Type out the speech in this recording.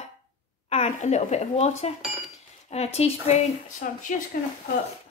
and a little bit of water and a teaspoon. So I'm just going to put